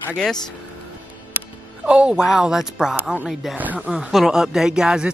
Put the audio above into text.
I guess. Oh, wow, that's bright. I don't need that. Uh-uh. Little update, guys.